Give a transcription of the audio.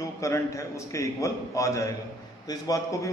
Current है उसके equal आ जाएगा। तो इस बात को भी।